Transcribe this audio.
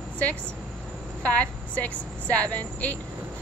6, 5, 6, 7, 8.